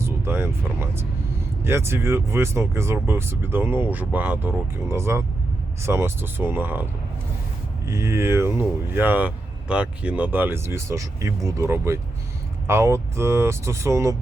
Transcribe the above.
Да, інформація. Я ці висновки зробив собі давно, вже багато років назад, саме стосовно газу. І, ну, я так і надалі, звісно ж, і буду робити. А от стосовно